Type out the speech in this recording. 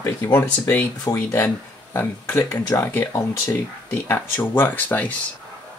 Big you want it to be before you then click and drag it onto the actual workspace.